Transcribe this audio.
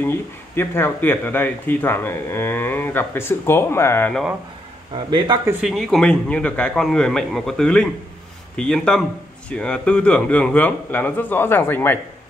Nghĩ. Tiếp theo tuyệt ở đây thi thoảng lại gặp cái sự cố mà nó bế tắc cái suy nghĩ của mình, nhưng được cái con người mệnh mà có tứ linh thì yên tâm, tư tưởng đường hướng là nó rất rõ ràng rành mạch.